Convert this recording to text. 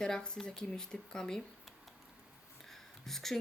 Interakcji z jakimiś typkami. Skrzynki.